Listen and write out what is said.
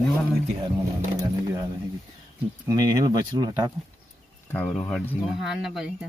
तिहार मनाने जाने के आ रहे हैं कि मैं ये बछरू हटा तो। काबरो हट जी ना। हाँ, ना बजे।